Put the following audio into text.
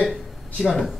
시간은.